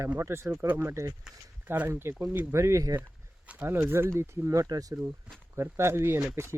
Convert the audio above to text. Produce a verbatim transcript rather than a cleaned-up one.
Motor શરૂ કરવા માટે, કારણ કે કુંડી ભરવી છે. હાલો, જલ્દીથી મોટર શરૂ કરતા આવીએ અને પછી.